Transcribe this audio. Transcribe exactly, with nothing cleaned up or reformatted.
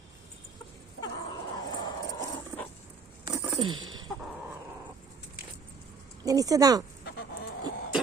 నేను ఇస్తుందా?